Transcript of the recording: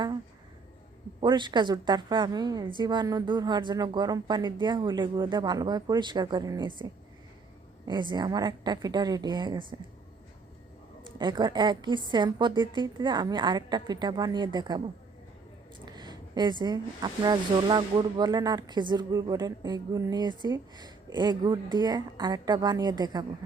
পরিষ্কার জুট। তারপর আমি জীবাণু দূর হওয়ার জন্য গরম পানি দিয়ে হুইলের গুঁড়ো দিয়ে ভালোভাবে পরিষ্কার করে নিয়েছি। এই যে আমার একটা পিঠা রেডি হয়ে গেছে। এখন একই সেম পদ্ধতিতে আমি আরেকটা পিঠা বানিয়ে দেখাবো। এই যে আপনারা জোলা গুড় বলেন আর খেজুর গুড় বলেন, এই গুড় নিয়েছি। এই গুড় দিয়ে আরেকটা বানিয়ে দেখাবো।